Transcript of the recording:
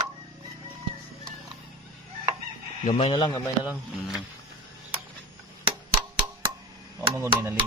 Gamay na lang, gamay na lang. Ako man gud.